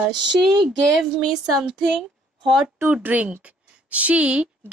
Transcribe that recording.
She gave me something hot to drink. She